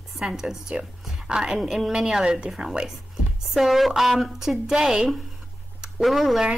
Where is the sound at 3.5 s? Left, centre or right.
Centre.